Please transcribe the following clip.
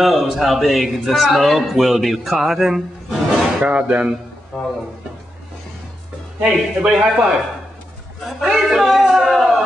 Knows how big the smoke will be. Cotton. Cotton. Hey, everybody, high five.